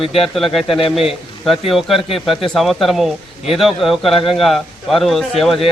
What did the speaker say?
విద్యార్థులకైతేనేమి ప్రతి ఒక్కరికి ప్రతి సంవత్సరము ఏదో ఒక రకంగా వారు సేవ.